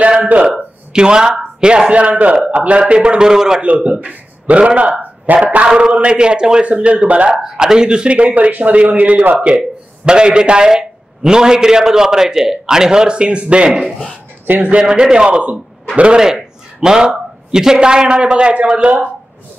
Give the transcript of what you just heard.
असल्यानंतर किंवा हे असल्यानंतर आपल्याला ते पण बरोबर वाटलं होतं, बरोबर ना? हे आता का बरोबर नाही ते ह्याच्यामुळे समजेल तुम्हाला. आता ही दुसरी काही परीक्षेमध्ये येऊन गेलेली वाक्य आहे. बघा, इथे काय आहे? नो हे क्रियापद वापरायचे आहे आणि her since then. Since then म्हणजे तेव्हापासून, बरोबर आहे. मग इथे काय येणार आहे बघा याच्यामधलं.